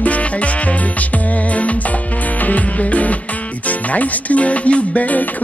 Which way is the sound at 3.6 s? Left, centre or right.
Left.